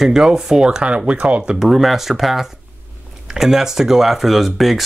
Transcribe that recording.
Can go for kind of, we call it the brewmaster path, and that's to go after those big